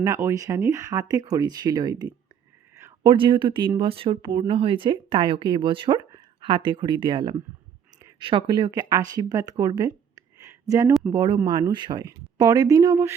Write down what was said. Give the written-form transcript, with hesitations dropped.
না ঐশানীর হাতে খড়ি ছিল ওই দিন। ওর যেহেতু 3 বছর পূর্ণ হয়েছে, তাই ওকে এবছর হাতে খড়ি দেওয়ালাম। সকলে ওকে আশীর্বাদ করবে যেন বড় মানুষ হয়। পরের দিন অবশ্য।